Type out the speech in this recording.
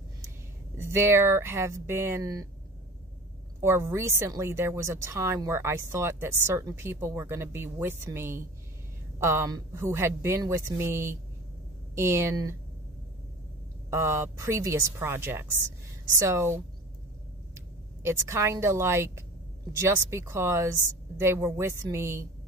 There have been, or recently there was a time where I thought that certain people were going to be with me, who had been with me in previous projects. So it's kind of like just because they were with me